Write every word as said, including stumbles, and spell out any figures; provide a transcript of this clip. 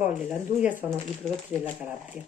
E l'anduja sono i prodotti della Calabria.